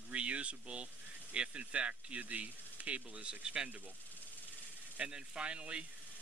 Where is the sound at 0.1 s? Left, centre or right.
Right.